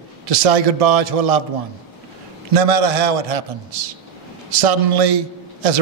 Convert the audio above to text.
To say goodbye to a loved one, no matter how it happens, suddenly, as a